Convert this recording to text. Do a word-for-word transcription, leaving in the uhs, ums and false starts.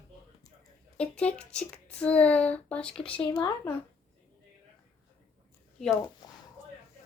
Etek çıktı. Başka bir şey var mı? Yok.